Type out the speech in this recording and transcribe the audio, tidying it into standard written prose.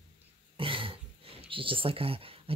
She's just like, I